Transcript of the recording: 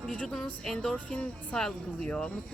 Vücudunuz endorfin salgılıyor, mutlu.